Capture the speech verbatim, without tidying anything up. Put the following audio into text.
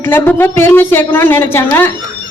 கிளப்புக்கும் பெருமை சேர்க்கணும்னு நினச்சாங்க.